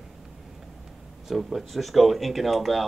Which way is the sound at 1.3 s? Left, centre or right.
Centre.